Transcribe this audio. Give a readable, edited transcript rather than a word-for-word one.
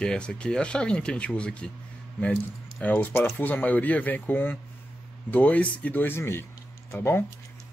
Que é essa aqui, é a chavinha que a gente usa aqui, né? Os parafusos, a maioria vem com 2 e 2,5, tá bom?